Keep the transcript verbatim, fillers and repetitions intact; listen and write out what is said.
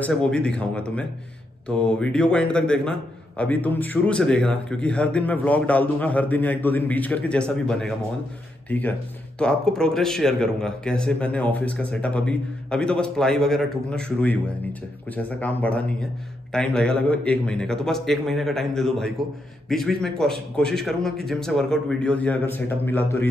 है वो भी दिखाऊंगा तुम्हें। तो वीडियो को एंड तक देखना, अभी तुम शुरू से देखना, क्योंकि हर दिन मैं व्लॉग डाल दूंगा, हर दिन या एक दो दिन बीच करके जैसा भी बनेगा माहौल, ठीक है। तो आपको प्रोग्रेस शेयर करूंगा कैसे मैंने ऑफिस का सेटअप, अभी अभी तो बस प्लाई वगैरह ठुकना शुरू ही हुआ है, नीचे कुछ ऐसा काम बढ़ा नहीं है, टाइम लगेगा लगभग एक महीने का। तो बस एक महीने का टाइम दे दो भाई को। बीच बीच में कोशिश करूंगा कि जिम से वर्कआउट वीडियोज या अगर सेटअप मिला तो।